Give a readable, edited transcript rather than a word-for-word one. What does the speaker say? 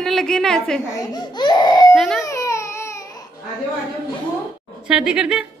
लगे ना ऐसे, है ना? शादी कर दे।